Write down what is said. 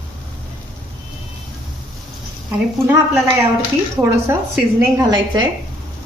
आणि पुन्हा आपल्याला यावरती थोडंसं सीझनिंग घालायचं आहे.